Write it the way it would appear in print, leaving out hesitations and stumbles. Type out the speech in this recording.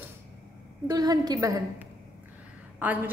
दुल्हन की बहन। आज मुझे।